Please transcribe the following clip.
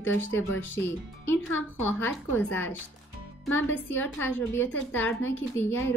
داشته باشی. این هم خواهد گذشت. من بسیار تجربیات دردناک دیگری.